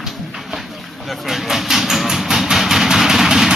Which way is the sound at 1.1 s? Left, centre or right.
Centre.